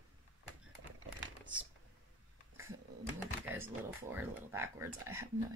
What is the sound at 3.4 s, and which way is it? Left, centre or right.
Speech, centre.